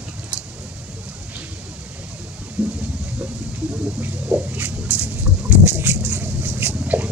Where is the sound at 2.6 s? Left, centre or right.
Right.